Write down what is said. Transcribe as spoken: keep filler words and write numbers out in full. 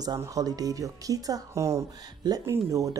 On holiday, if your kids are home, let me know.